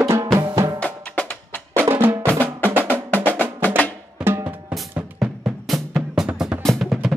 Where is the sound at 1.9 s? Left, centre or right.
Right.